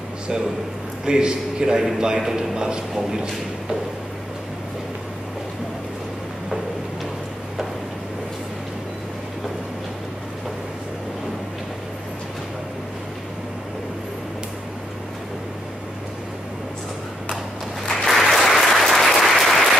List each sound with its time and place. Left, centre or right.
1.0 s a man's voice: centre
17.8 s applause: centre